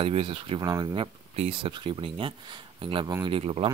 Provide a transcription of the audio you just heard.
பாதி பேர் சப்ஸ்கிரைப் பண்ணாமல் இருக்கீங்க, ப்ளீஸ் சப்ஸ்கிரைப் பண்ணிங்க. ஓகேங்களா? இப்போ உங்கள் வீடியோக்குள்ள போகலாம்.